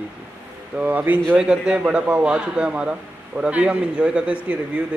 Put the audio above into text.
तो अभी इंजॉय करते हैं, वड़ा पाव आ चुका है हमारा और अभी हम इंजॉय करते हैं, इसकी रिव्यू।